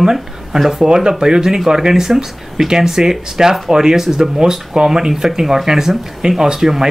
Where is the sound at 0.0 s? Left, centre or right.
Centre.